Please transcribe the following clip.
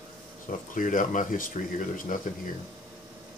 So I've cleared out my history here. There's nothing here.